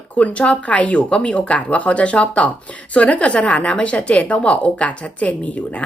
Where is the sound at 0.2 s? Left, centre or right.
Left.